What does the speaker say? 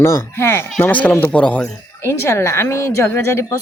না? হ্যাঁ। নামাজ কালাম তো পড়া হয়। ইনশাল্লাহ, আমি ঝগড়াঝাটি।